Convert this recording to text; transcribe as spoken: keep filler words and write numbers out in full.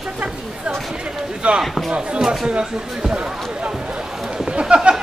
李总，是吗？是吗？是。